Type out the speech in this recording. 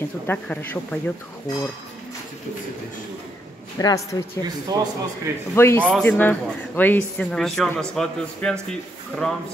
Тут так хорошо поет хор. Здравствуйте. Христос воскресе! Воистину, воистину воскресе. Священно Свято-Успенский храм.